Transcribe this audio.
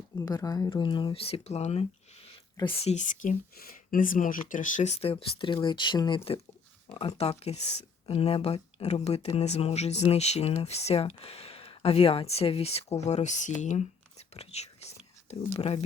Убираю, руйную всі плани російські. Не зможуть рашисти обстріли чинити, атаки з неба робити не зможуть. Знищена вся авіація військова Росії. Убираю.